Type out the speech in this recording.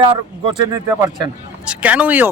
আর গোছে নিতে পারছে না। কেন এই?